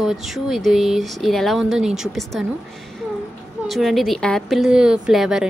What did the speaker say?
ఇది ఎలా ఉందో నేను చూపిస్తాను చూడండి. ఇది యాపిల్ ఫ్లేవర్.